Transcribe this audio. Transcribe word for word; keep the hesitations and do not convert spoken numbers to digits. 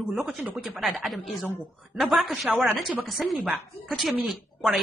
Lokacin da kuke faɗa da Adam A Zango, na baka shawara, nace baka san ni ba, kace mini ƙwarai.